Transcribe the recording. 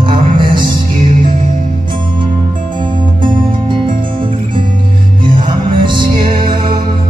I miss you. Yeah, I miss you.